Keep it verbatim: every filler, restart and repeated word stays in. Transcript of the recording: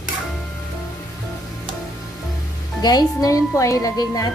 Guys, ngayon po ay ilagay natin.